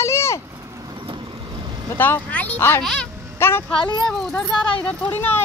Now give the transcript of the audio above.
खाली है बताओ। खाली है। कहाँ खाली है? वो उधर जा रहा है, इधर थोड़ी ना।